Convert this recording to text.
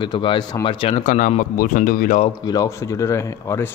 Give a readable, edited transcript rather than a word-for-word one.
तो गाइस हमारे चैनल का नाम मकबूल संधू व्लॉग से जुड़े रहें और इस।